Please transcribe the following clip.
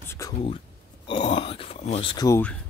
It's called, oh, I can't find what it's called.